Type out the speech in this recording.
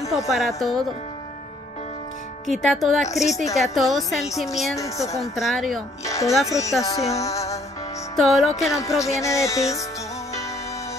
Para todo. Quita toda crítica, todo sentimiento contrario, toda frustración, todo lo que no proviene de ti.